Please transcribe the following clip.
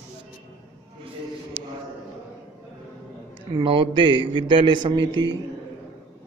Navodaya Vidyalaya Samiti.